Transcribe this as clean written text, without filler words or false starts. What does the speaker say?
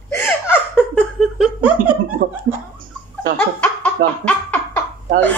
Kali.